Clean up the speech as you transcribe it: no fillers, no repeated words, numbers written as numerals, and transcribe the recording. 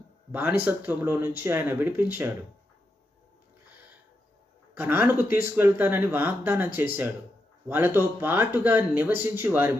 బానిసత్వంలో నుంచి ఆయన విడిపించాడు. కనానుకు తీసుకువెళ్తానని వాగ్దానం చేశాడు. వాళ్ళతో పాటుగా నివసించి వారి